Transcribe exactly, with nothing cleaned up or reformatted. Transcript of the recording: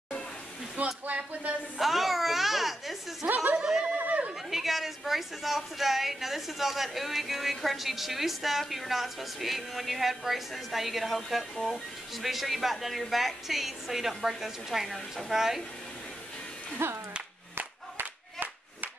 You want to clap with us? All right, this is Colin, and he got his braces off today. Now this is all that ooey gooey, crunchy, chewy stuff you were not supposed to be eating when you had braces. Now you get a whole cup full. Just be sure you bite down your back teeth so you don't break those retainers, okay? All right.